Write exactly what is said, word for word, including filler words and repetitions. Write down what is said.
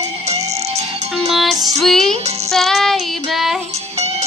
My sweet baby.